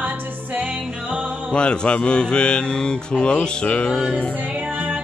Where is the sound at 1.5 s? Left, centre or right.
Left.